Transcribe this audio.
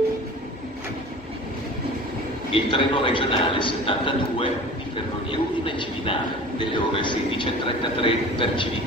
Il treno regionale 72 di Ferrovie Udine Cividale delle ore 16:33 per Cividale.